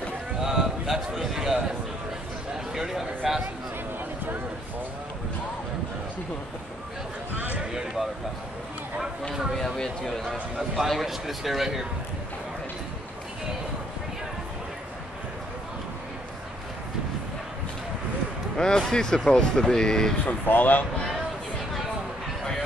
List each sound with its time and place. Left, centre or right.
0.4 s a sound: centre
2.7 s a sound: centre
7.7 s speech: centre
9.6 s speech: centre
18.6 s speech: centre
20.2 s speech: left